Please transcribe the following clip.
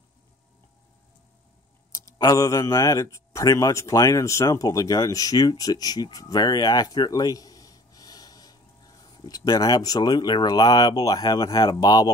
Other than that, it's pretty much plain and simple. The gun shoots. It shoots very accurately. It's been absolutely reliable. I haven't had a bobble.